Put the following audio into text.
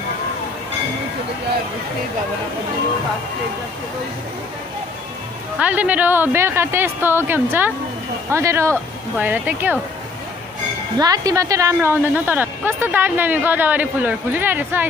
अहिले त मेरो बेलुका त्यस्तो के भन्छ अँध्यारो भएर चाहिँ के हो, राति मात्रै राम्रो आउँदैन। तर कस्तो दामी दामी गोदावरी फुलहरू फुलिरहेको रहेछ।